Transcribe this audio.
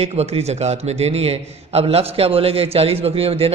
एक बकरी ज़कात में देनी है। अब लफ्ज़ क्या बोलेंगे, 40 बकरियों में देना।